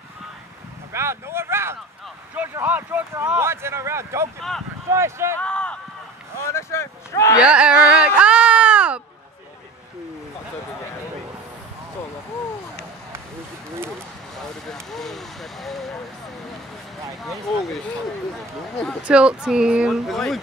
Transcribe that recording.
Around, no around. George, you're hot. George, you're hot. Once and around. Don't get. Strike, strike. Oh, nice try. Yeah, Eric. Up! Holy shit. Tilt team.